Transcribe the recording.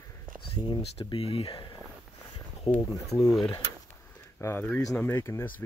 Seems to be holding fluid. The reason I'm making this